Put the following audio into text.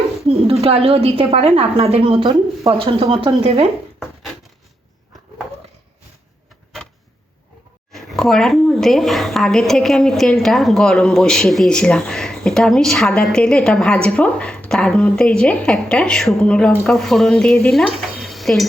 দুটো আলুও দিতে পারেন, আপনাদের মতন পছন্দ মতন দেবেন। কড়ার মধ্যে আগে থেকে আমি তেলটা গরম বসিয়ে দিয়েছিলাম। এটা আমি সাদা তেলে এটা ভাজবো। তার মধ্যে এই যে একটা শুকনো লঙ্কা ফোড়ন দিয়ে দিলাম। তেল।